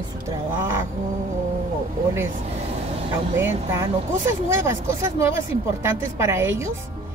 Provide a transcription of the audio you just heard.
Su trabajo o les aumentan o cosas nuevas importantes para ellos.